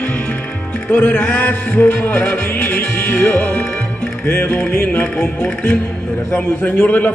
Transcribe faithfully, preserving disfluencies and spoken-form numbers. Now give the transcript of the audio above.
Torerazo maravilla que domina con potín, eres amo y señor de la